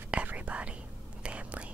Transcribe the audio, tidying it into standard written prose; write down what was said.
Everybody, family.